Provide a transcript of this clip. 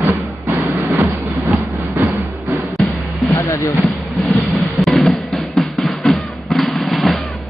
Ada dia.